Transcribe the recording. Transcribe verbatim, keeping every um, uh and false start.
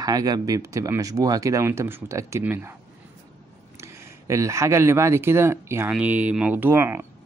حاجة بتبقى مشبوهة كده وانت مش متأكد منها. الحاجة اللي بعد كده يعني موضوع.